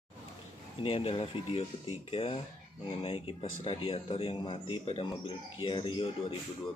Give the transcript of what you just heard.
Ini adalah video ketiga mengenai kipas radiator yang mati pada mobil Kia Rio 2012.